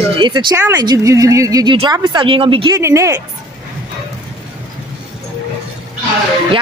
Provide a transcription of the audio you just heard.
It's a challenge. You dropping stuff, you ain't gonna be getting it next.